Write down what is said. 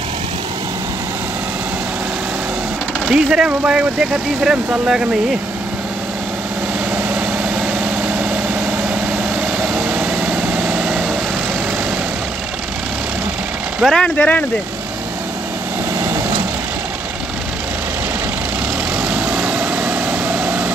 तीसरे में भाई देखा, तीसरे में चल रहा है कि नहीं। रहन दे, रहन दे।